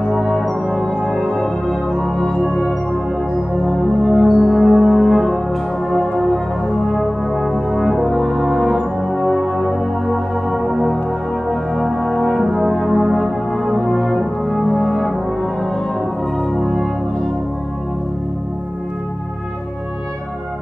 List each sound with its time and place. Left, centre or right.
0.1 s brass instrument: centre
0.7 s music: centre
4.0 s brass instrument: centre
8.5 s music: centre
11.4 s brass instrument: centre
16.5 s brass instrument: centre